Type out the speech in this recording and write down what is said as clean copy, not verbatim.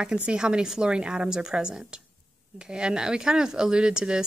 I can see how many fluorine atoms are present. Okay, and we kind of alluded to this.